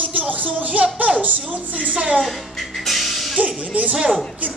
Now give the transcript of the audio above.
定书遐报仇之术。既然如此，